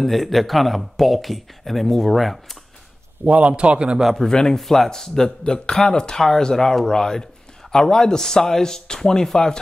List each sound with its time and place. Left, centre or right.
0.0 s speech: centre
3.3 s a man's voice: right
4.2 s speech: centre